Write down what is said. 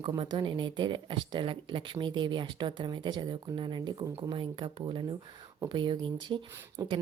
కుంకుమతో నేనైతే లక్ష్మీదేవి అష్టోత్తరం అయితే చదువుకున్నానండి. కుంకుమ ఇంకా పూలను ఉపయోగించి. ఇంకా.